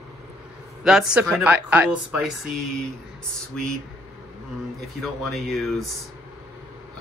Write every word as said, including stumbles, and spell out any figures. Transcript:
It's That's kind of I, cool, spicy, sweet. Mm, if you don't want to use.